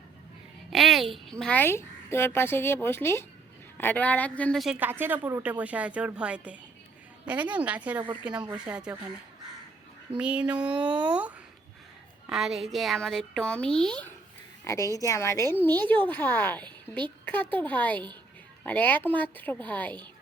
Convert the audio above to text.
এই ভাই, তোর পাশে গিয়ে বসলি। আর আর একজন তো সেই গাছের ওপর উঠে বসে আছে ওর ভয়তে। দেখেছেন গাছের ওপর কিরম বসে আছে ওখানে মিনু। আর এই যে আমাদের টমি, আর এই যে আমাদের মেজো ভাই, বিখ্যাত ভাই, আর একমাত্র ভাই।